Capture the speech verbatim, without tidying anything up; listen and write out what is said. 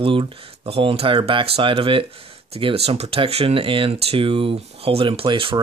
Glued the whole entire back side of it to give it some protection and to hold it in place for.